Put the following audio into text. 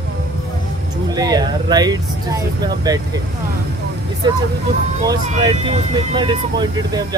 झूले यार, राइड्स जिसमें हम बैठे। इससे अच्छा तो जो फर्स्ट राइड थी उसमें इतना डिसअपॉइंटेड थे हम।